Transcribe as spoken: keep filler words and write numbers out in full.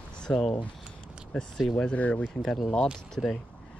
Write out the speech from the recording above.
So let's see whether we can get a lot today.